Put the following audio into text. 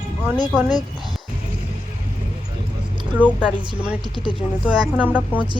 অনেক অনেক লোক দাঁড়িয়েছিল মানে টিকিটের জন্য। তো এখন আমরা পৌঁছে।